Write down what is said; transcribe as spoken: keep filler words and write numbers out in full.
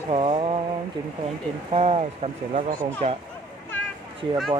ของกินของกินข้าวกันเสร็จแล้วก็คงจะ เชียร์บอล